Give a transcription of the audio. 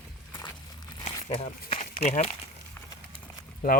นะครับนี่ครับ เรา